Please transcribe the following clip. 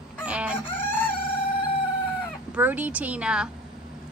And Broody Tina.